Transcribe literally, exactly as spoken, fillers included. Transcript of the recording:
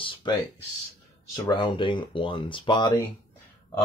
Space surrounding one's body.